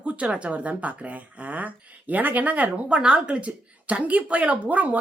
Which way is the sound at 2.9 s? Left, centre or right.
Right.